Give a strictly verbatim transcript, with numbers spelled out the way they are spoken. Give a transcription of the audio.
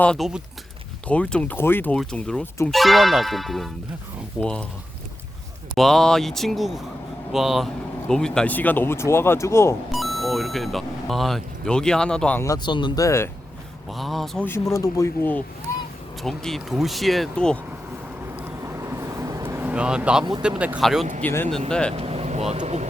아, 너무 더울 정도, 거의 더울 정도로 좀 시원하고 그러는데. 와. 와, 이 친구, 와, 너무 날씨가 너무 좋아가지고 어 이렇게 됩니다. 아, 여기 하나도 안 갔었는데, 와, 서울식물원도 보이고 저기 도시에도, 야, 나무 때문에 가렸긴 했는데, 와, 조금.